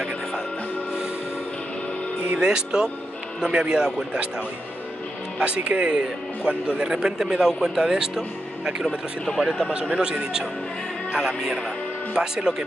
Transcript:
Que te falta. Y de esto no me había dado cuenta hasta hoy. Así que cuando de repente me he dado cuenta de esto, al kilómetro 140 más o menos, y he dicho: a la mierda, pase lo que